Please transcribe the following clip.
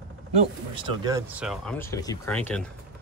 Nope, we're still good. So I'm just gonna keep cranking.